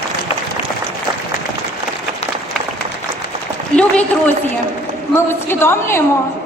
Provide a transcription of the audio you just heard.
Любі друзі, ми усвідомлюємо,